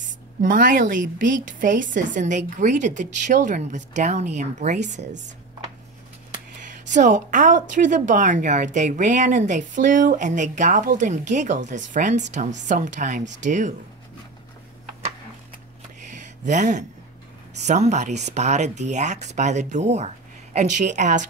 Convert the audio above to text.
Smiley beaked faces, and they greeted the children with downy embraces. So out through the barnyard they ran and they flew and they gobbled and giggled as friends sometimes do. Then somebody spotted the axe by the door, and she asked,